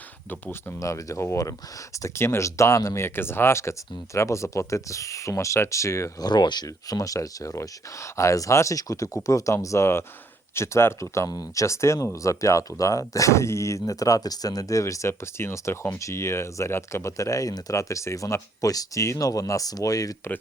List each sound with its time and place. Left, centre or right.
0.8 s speech: left
6.2 s speech: left